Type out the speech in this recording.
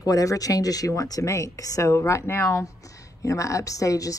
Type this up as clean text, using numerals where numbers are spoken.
Whatever changes you want to make. So right now, you know, my upstage is